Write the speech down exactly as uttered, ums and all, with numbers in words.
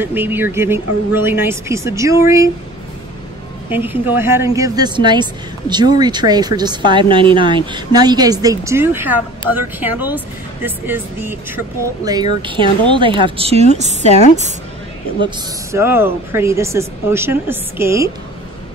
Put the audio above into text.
Maybe you're giving a really nice piece of jewelry, and you can go ahead and give this nice jewelry tray for just five ninety-nine. Now you guys, they do have other candles. This is the triple layer candle. They have two scents. It looks so pretty. This is Ocean Escape.